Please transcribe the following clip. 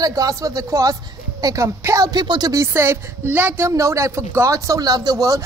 The gospel of the cross and compel people to be saved. Let them know that for God so loved the world.